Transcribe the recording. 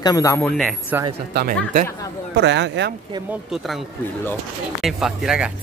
Camion da monnezza, esattamente. Però è anche molto tranquillo. E infatti, ragazzi,